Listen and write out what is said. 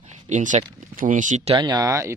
Insek fungisidanya.